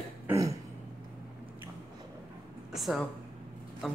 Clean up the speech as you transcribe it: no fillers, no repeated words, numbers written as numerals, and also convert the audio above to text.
So, I'm